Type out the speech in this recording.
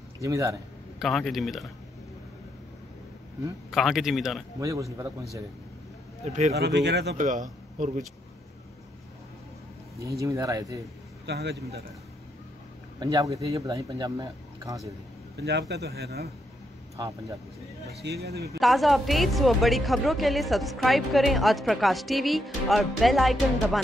जिम्मेदार हैं। कहाँ के जिम्मेदार हैं? कहाँ के जिम्मेदार हैं? मुझे कुछ नहीं पता कौन सी जगह के। फिर और अभी कह रहा था और कुछ। यहीं जिम्मेदार आए थे। कहाँ का जिम्मेदार है? पंजाब के थे, ये पता नहीं पंजाब में कहाँ से थे। पंजाब का तो है ना? हाँ, पंजाब के थे। बस ये कहते। ताज़ा अपडेट्स व बड़ी खबरों के लिए सब्सक्राइब करें अर्थ प्रकाश टीवी और बेल आइकन दबाना।